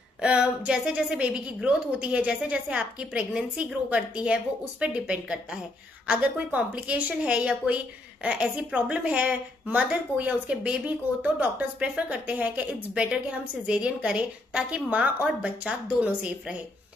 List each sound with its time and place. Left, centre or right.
0.2 s a woman's voice: centre
12.9 s a woman's voice: centre